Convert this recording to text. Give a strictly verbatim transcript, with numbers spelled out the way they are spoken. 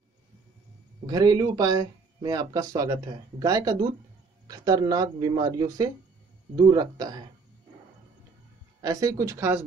घरेलू उपाय में आपका स्वागत है। गाय का दूध खतरनाक बीमारियों से दूर रखता है। ऐसे ही कुछ खास।